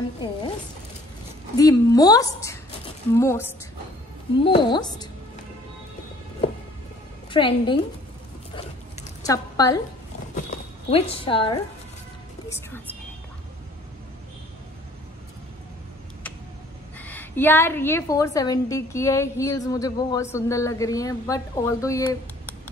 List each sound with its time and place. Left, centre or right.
1.6 s a woman's voice: centre
7.2 s a woman's voice: centre
8.5 s zipper: centre
10.3 s horse: left
12.4 s speech: centre
17.0 s a woman's voice: centre